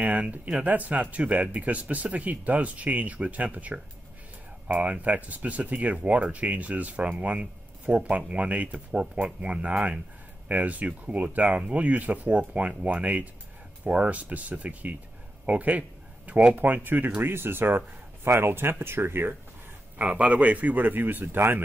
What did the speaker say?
And, you know, that's not too bad because specific heat does change with temperature. In fact, the specific heat of water changes from 4.18 to 4.19 as you cool it down. We'll use the 4.18 for our specific heat. Okay, 12.2 degrees is our final temperature here. By the way, if we would have used a diamond,